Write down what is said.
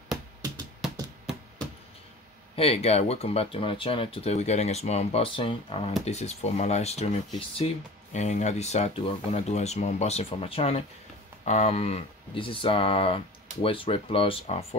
Hey guys, welcome back to my channel. Today we're getting a small unboxing. This is for my live streaming PC, and I decided to I'm gonna do a small unboxing for my channel. This is a WestRed Plus.